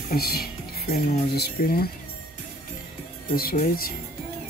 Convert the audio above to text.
As the fan was spinning, let's wait.